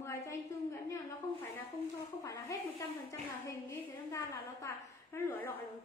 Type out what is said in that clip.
10 cho anh Thương Nguyễn nha, nó không phải là không phải là hết 100% là hình ấy, thế nên ra là nó toàn nó lửa lọ.